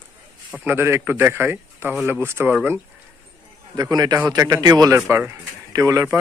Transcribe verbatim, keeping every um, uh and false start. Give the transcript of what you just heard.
আপনাদের একটু দেখাই, তাহলে বুঝতে পারবেন। দেখুন, এটা হচ্ছে একটা টিউবওয়েলের পাড়, টিউবওয়েলের পাড়।